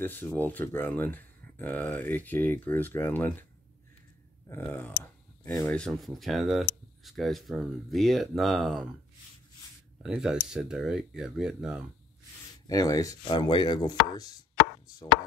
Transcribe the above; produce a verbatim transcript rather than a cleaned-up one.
This is Walter Granlund, uh, aka Grizz Granlund. Uh, anyways, I'm from Canada. This guy's from Vietnam. I think I said that right. Yeah, Vietnam. Anyways, I'm white. I go first. And so on.